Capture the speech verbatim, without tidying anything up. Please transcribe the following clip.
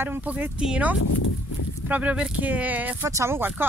Un pochettino, proprio perché facciamo qualcosa.